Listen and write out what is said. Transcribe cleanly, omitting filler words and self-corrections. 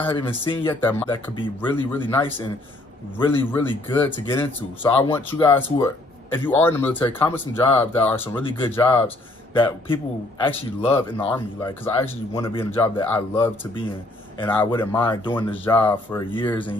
I haven't even seen yet that could be really, really nice and really, really good to get into. So I want you guys who are, if you are in the military, comment some jobs that are some really good jobs that people actually love in the Army. Like, because I actually want to be in a job that I love to be in, and I wouldn't mind doing this job for years and